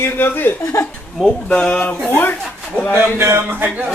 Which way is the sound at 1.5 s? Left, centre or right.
Centre.